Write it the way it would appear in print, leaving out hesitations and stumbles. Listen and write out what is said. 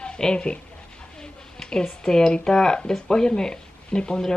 En fin. Ahorita después ya me pondré.